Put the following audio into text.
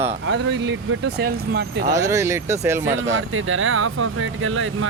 ಆದ್ರೂ ಇಲ್ಲಿ ಇಟ್ಬಿಟ್ಟು ಸೇಲ್ಸ್ ಮಾಡ್ತಿದ್ದಾರೆ. ಆದರೂ ಇಲ್ಲಿ ಇಟ್ಟು ಸೇಲ್ ಮಾಡ್ತಾರೆ. ಮಾಡ್ತಿದ್ದಾರೆ. ಆಫ್ ಆಫ್ ರೇಟ್ಗೆಲ್ಲ ಇದು.